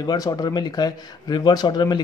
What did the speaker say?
Reverse order में लिखा है, रिवर्स ऑर्डर में।